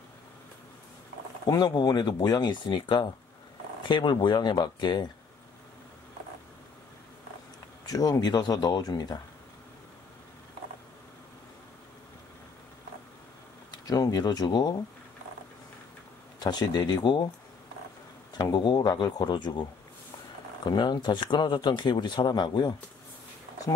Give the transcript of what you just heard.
꼽는 부분에도 모양이 있으니까 케이블 모양에 맞게 쭉 밀어서 넣어줍니다. 쭉 밀어주고 다시 내리고 잠그고 락을 걸어주고, 그러면 다시 끊어졌던 케이블이 살아나고요.